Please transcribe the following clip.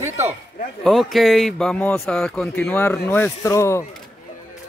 Ok, vamos a continuar nuestro.